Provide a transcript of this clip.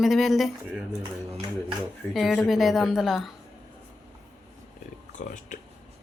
8,000ది. 7,500. ఇదిగో ఫీచర్స్. 7,500. ఇది కాస్ట్.